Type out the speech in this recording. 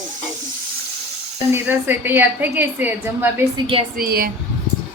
ની રસોઈ તૈયાર થઈ ગઈ છે, જમવા બેસી ગયા છીએ.